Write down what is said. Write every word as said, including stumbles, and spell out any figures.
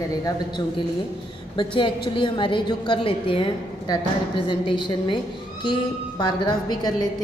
करेगा बच्चों के लिए। बच्चे एक्चुअली हमारे जो कर लेते हैं डाटा रिप्रेजेंटेशन में कि बार ग्राफ भी कर लेते।